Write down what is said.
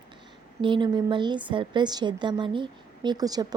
నేను మిమ్మల్ని సర్ప్రైజ్ చేద్దామని మీకు చెప్ప.